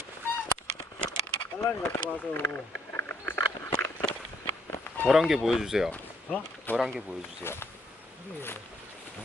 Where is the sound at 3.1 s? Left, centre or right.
Left.